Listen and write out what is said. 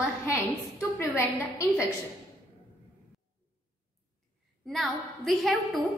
Hands to prevent the infection. Now we have to